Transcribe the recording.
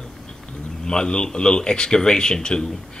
My little excavation tool.